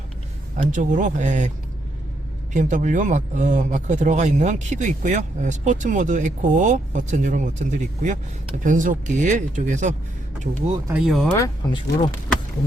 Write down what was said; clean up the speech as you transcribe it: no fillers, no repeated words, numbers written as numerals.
안쪽으로 BMW 마크가 들어가 있는 키도 있고요. 스포츠 모드, 에코 버튼, 이런 버튼들이 있고요. 변속기 이쪽에서 조구 다이얼 방식으로.